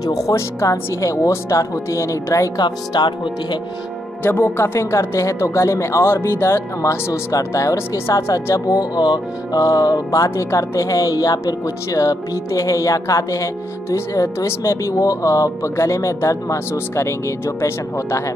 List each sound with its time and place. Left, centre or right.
0.0 s speech: left
0.6 s speech: left
2.6 s speech: left
4.2 s speech: left
4.7 s speech: left
8.2 s speech: left
8.5 s speech: left